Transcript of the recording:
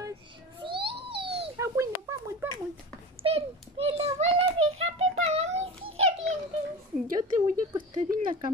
Sí. Ah, bueno, vamos, vamos. Pero la bola de Happy para mis ingredientes. Yo te voy a acostar en la cama.